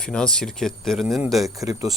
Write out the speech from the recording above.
Finans şirketlerinin de kripto